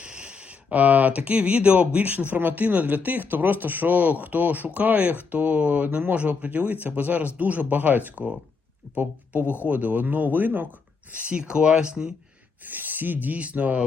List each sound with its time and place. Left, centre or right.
0.0 s speech: right
12.6 s speech: right